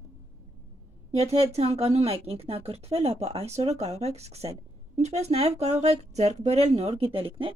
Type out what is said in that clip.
Եթե ցանկանում եք ինքնակրթվել, ապա այս օրը կարող եք սկսել։ Ինչպես նաև կարող եք ձեռք բերել նոր գիտելիքներ։